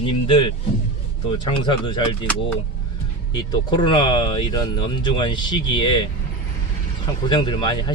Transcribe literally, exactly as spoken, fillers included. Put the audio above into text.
님들 또 장사도 잘 되고 이 또 코로나 이런 엄중한 시기에 참 고생들 많이 하시.